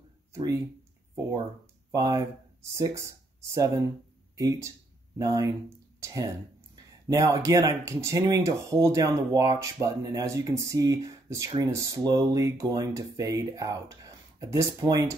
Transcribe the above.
3, 4, 5, 6, 7, 8, 9, 10. Now, again, I'm continuing to hold down the watch button, and as you can see, the screen is slowly going to fade out. At this point,